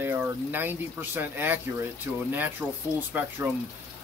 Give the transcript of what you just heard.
They are 90% accurate to a natural full spectrum.